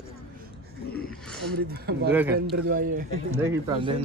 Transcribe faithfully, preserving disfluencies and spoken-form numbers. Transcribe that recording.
अमृत भारत के अंदर जो आई है। देखी।